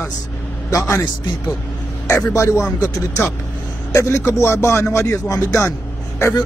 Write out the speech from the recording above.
Than honest people. Everybody want to go to the top. Every little boy born nowadays want to be done. Every